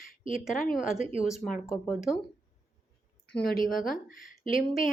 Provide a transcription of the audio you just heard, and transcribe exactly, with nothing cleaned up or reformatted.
ಈ ಥರ ನೀವು ಅದು ಯೂಸ್ ಮಾಡ್ಕೋಬೋದು. ನೋಡಿ, ಇವಾಗ ಲಿಂಬೆ.